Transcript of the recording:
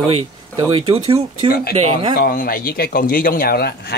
Tại vì chú thiếu thiếu đèn á. Con này với cái con dưới giống nhau đó.